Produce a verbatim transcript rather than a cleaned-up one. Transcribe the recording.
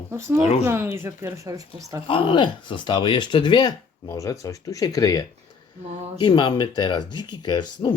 No smutno mi, że pierwsza już pusta. Ale zostały jeszcze dwie. Może coś tu się kryje. Może. I mamy teraz Dziki Kers numer.